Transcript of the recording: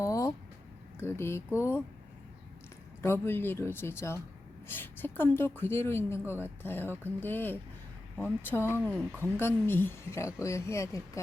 그리고 러블리 로즈죠. 색감도 그대로 있는 것 같아요. 근데 엄청 건강미라고 해야 될까요?